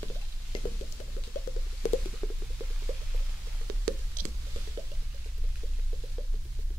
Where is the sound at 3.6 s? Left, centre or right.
Right.